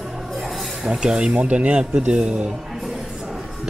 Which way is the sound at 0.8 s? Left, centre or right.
Centre.